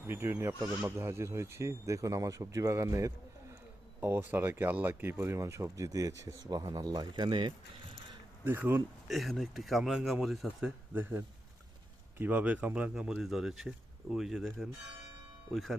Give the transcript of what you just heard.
Video নিয়ে আপনাদের মধ্যে হাজির হয়েছি। দেখুন আমার সবজি বাগানের অবস্থাটা কি, আল্লাহ কি পরিমাণ সবজি দিয়েছে, সুবহানাল্লাহ। এখানে দেখুন, এখানে একটি কামরাঙ্গা মরিচ আছে, দেখেন কিভাবে কামরাঙ্গা মরিচ ধরেছে। ওই যে দেখেন ওইখানে।